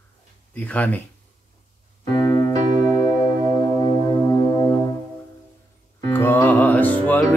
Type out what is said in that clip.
Ti kha ni. Ka sual.